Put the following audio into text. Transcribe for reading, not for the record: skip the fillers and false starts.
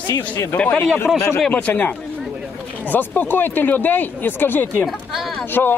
Всі дороги, Тепер я прошу вибачення. Заспокойте людей і скажіть їм, що